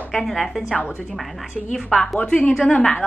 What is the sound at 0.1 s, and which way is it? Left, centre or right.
A woman's voice, centre.